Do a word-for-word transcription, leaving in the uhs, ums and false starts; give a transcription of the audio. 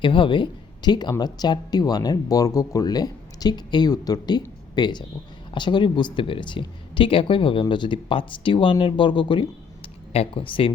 এভাবে ঠিক আমরা চারটি ওয়ানের বর্গ করলে ঠিক এই উত্তরটি পেয়ে যাব। আশা করি বুঝতে পেরেছি। ঠিক একইভাবে আমরা যদি পাঁচটি ওয়ানের বর্গ করি, এক সেম।